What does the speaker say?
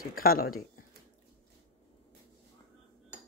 کھا لو جی۔